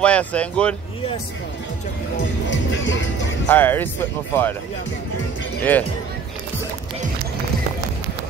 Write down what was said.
What you saying? Good? Yes, man. I check it out. Alright, respect my father. Yeah, man. Yeah.